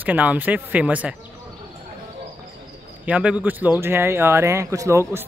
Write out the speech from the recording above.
के नाम से फेमस है। यहाँ पे भी कुछ लोग जो है आ रहे हैं, कुछ लोग उस।